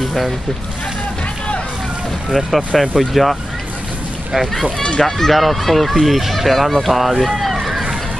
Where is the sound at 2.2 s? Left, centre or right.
Centre.